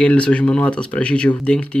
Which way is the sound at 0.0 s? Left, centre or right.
Centre.